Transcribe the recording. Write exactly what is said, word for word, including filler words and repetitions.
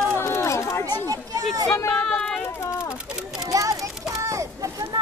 Bye.